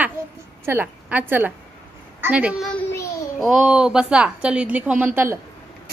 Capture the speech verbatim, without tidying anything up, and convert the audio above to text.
चला, आज चला, नडी. ओ बसा, चल, इडली खाऊ म्हणताल.